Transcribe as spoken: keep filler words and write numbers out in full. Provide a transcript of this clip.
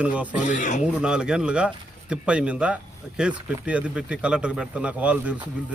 కోసం మూడు నాలుగేండ్లుగా తిప్పయ్య మీద కేసు పెట్టి, అది పెట్టి, కలెక్టర్ పెడితే నాకు వాళ్ళు తెలుసు, వీళ్ళు.